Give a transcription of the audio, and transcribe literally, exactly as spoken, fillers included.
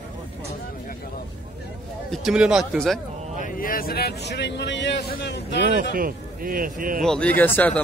ikki million aytdingiz, a? Yesini tushiring buni yesini. Yo'q, yo'q. Egasi. Bo'ldi, egasi shart.